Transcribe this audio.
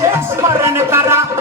स्मरण करा.